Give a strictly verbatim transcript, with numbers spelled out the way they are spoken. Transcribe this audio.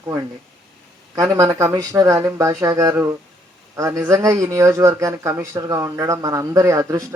అండి. కానీ మన కమిషనర్ అలీం బాషా గారు ఆ, నిజంగా ఈ నియోజకవర్గానికి కమిషనర్గా ఉండడం మన అందరి అదృష్టం.